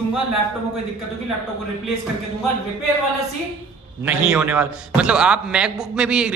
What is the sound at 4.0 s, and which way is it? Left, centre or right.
A man's voice, centre.